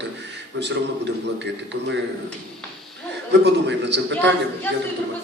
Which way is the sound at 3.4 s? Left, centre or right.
Right.